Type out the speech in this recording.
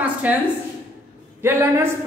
Past tense. Dear learners,